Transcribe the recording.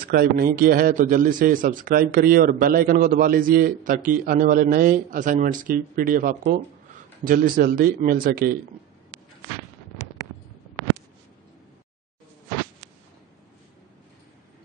Subscribe नहीं किया है तो जल्दी से सब्सक्राइब करिए और बेल आइकन को दबा लीजिए ताकि आने वाले नए असाइनमेंट्स की PDF आपको जल्दी से जल्दी मिल सके।